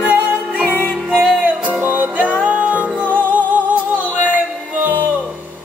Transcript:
Di tempo d'amore.